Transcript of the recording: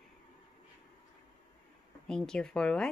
Thank you for watching.